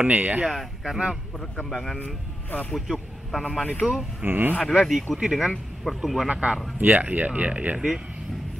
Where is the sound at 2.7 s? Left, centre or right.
Centre.